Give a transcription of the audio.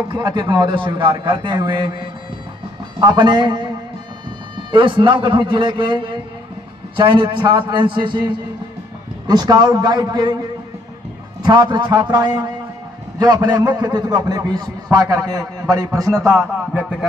मुख्य अतिथि महोदय स्वीकार करते हुए अपने इस नवगठित जिले के चयनित छात्र NCC scout guide के छात्र छात्राएं जो अपने मुख्य अतिथि को अपने बीच पा करके बड़ी प्रसन्नता व्यक्त कर।